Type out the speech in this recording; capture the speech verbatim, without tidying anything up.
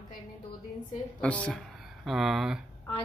करने दो दिन से तो। हाँ। आज।